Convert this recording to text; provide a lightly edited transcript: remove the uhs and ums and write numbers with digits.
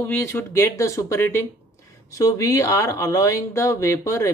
We should get the superheating. So we are allowing the vapor.